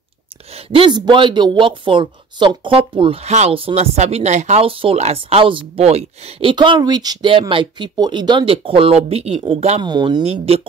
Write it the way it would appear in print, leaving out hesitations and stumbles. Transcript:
This boy dey work for some couple house. Una sabi na household as house boy. E come reach there, my people, e don dey kolobi im oga money, dey.